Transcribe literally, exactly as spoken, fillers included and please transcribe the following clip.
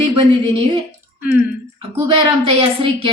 ಈಗ ಬಂದಿದ್ದೀನಿ. ಹ್ಮ್. ಕುಬೇರ ಅಂತ ಹೆಸರಿಗೆ.